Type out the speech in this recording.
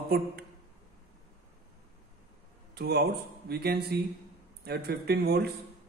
Output throughout, we can see at 15 volts.